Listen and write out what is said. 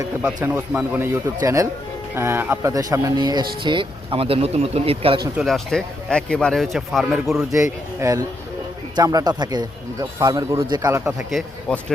দেখতে পাচ্ছেন Osman Gani YouTube channel. আপনাদের সামনে নিয়ে এসেছি আমাদের নতুন নতুন ঈদ কালেকশন চলে আসছে। একেবারে হচ্ছে ফার্মের গরুর যে চামড়াটা থাকে, ফার্মের গরুর যে কালারটা থাকে,।